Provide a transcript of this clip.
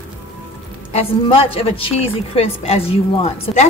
As much of a cheesy crisp as you want. So that's